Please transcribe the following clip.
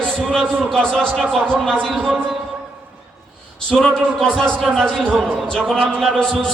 সূরাতুল কাসাসটা কখন নাজিল হলো? সূরাতুল কাসাসটা নাজিল হলো যখন আল্লাহ রাসূল।